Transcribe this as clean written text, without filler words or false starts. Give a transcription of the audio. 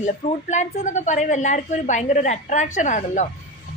Fruit plants എന്നൊക്കെ പറയുമ്പോൾ എല്ലാവർക്കും ഒരു ഭയങ്കര ഒരു അട്രാക്ഷൻ ആണല്ലോ.